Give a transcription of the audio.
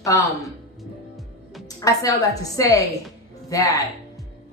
I say all that to say that